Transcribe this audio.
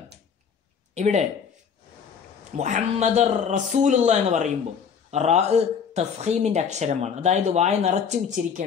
ഇവിടെ മുഹമ്മദ് റസൂലുള്ള എന്ന് പറയുമ്പോൾ റാ തഫ്ഹീമിന്റെ അക്ഷരമാണ്, അതായത് വായ നിറച്ച് ഉച്ചരിക്കേണ്ട.